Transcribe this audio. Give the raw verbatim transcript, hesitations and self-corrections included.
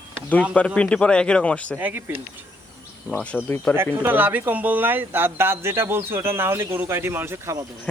দুই পার পিনটি পরে একই রকম আসছে। একই প্রিন্ট। মাশাআল্লাহ, দুই পার পিনটি এক ফোঁটা লাভই কম্বল নাই, দাঁত দাঁত যেটা বলছো ওটা না হলে গরু কাইটি মানুষের খাওয়া দেবে।